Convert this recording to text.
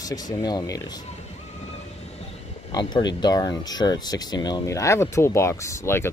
60 millimeters. I'm pretty darn sure it's 60 millimeter. I have a toolbox, like a